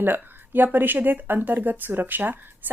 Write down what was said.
या परिषदेत अंतर्गत सुरक्षा.